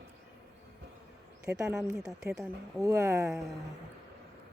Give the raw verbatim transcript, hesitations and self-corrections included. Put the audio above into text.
대단합니다. 대단해. 우와.